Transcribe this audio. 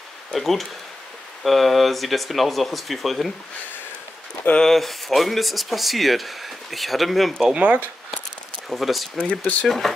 Na gut, sieht jetzt genauso aus wie vorhin. Folgendes ist passiert. Ich hatte mir im Baumarkt, ich hoffe, das sieht man hier ein bisschen.